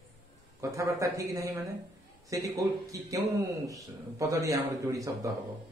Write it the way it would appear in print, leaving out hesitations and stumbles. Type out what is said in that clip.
କଥାବାର୍ତ୍ତା ଠିକ ନାହିଁ ମାନେ ସେଠି କେଉଁ ପଦଟି ଆମର ଯୋଡ଼ି ଶବ୍ଦ ହବ?